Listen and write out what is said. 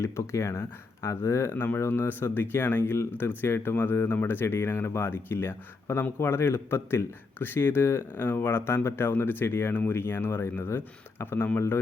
പ്പൊക്കെയാണ്. അത് നമ്മളൊന്ന് ശ്രദ്ധിക്കുകയാണെങ്കിൽ തീർച്ചയായിട്ടും അത് നമ്മുടെ ചെടീനെ അങ്ങനെ ബാധിക്കില്ല. അപ്പോൾ നമുക്ക് വളരെ എളുപ്പത്തിൽ കൃഷി ചെയ്ത് വളർത്താൻ പറ്റാവുന്നൊരു ചെടിയാണ് മുരിങ്ങ എന്ന് പറയുന്നത്. അപ്പോൾ നമ്മളുടെ.